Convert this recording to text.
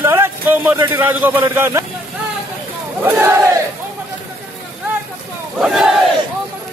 కోమటిరెడ్డి రాజగోపాల్ రెడ్డి గారు.